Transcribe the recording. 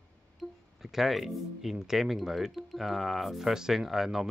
Okay, in gaming mode, first thing I normally